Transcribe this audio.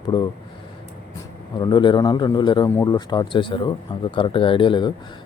ఇప్పుడు 2024, 2023లో స్టార్ట్ చేశారు. నాకు కరెక్ట్గా ఐడియా లేదు.